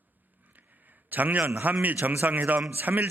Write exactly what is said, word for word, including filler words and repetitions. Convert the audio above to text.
작년 한미 정상회담 삼 일